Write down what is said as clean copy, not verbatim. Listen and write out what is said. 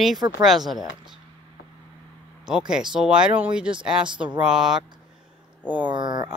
For president. Okay, so why don't we just ask The Rock or